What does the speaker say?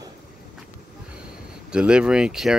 Delivering, carrying.